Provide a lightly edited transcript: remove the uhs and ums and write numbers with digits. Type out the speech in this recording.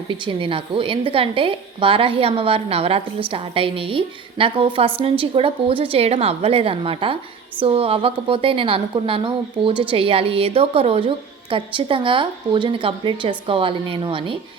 అనిపించింది నాకు. ఎందుకంటే వారాహి అమ్మవారు నవరాత్రులు స్టార్ట్ అయినాయి. నాకు ఫస్ట్ నుంచి కూడా పూజ చేయడం అవ్వలేదన్నమాట. సో అవ్వకపోతే నేను అనుకున్నాను పూజ చేయాలి, ఏదో ఒక రోజు ఖచ్చితంగా పూజని కంప్లీట్ చేసుకోవాలి నేను అని.